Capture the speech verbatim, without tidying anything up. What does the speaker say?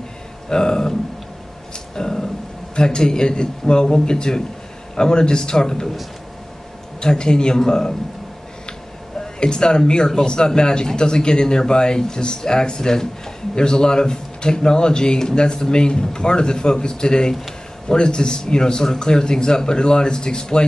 Um, uh, tita- it, it, well, we'll get to. I want to just talk about titanium. Um, it's not a miracle. It's not magic. It doesn't get in there by just accident. There's a lot of technology, and that's the main part of the focus today. One is to, you know, sort of clear things up, but a lot is to explain.